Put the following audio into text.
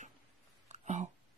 اهو.